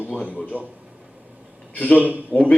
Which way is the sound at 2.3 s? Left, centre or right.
Right.